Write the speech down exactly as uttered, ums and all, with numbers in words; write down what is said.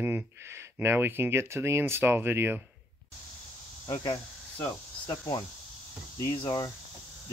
And now we can get to the install video. Okay, so step one. These are